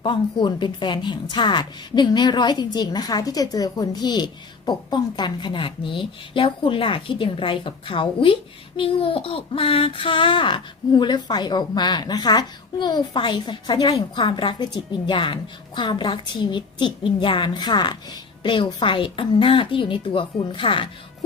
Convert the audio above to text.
ป้องคุณเป็นแฟนแห่งชาติ1 ใน 100จริง ๆนะคะ ที่จะเจอคนที่ปกป้องกันขนาดนี้ แล้วคุณล่ะคิดอย่างไรกับเขาอุ๊ย มีงูออกมาค่ะ งูและไฟออกมานะคะ งูไฟสัญลักษณ์แห่งความรักและจิตวิญญาณ ความรักชีวิตจิตวิญญาณค่ะ เปลวไฟอำนาจที่อยู่ในตัวคุณค่ะ